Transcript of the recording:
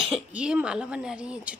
ये माला बना रही है।